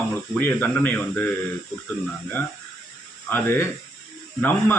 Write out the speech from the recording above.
அவங்களுக்கு உரிய தண்டனை வந்து கொடுத்துருந்தாங்க. அது நம்ம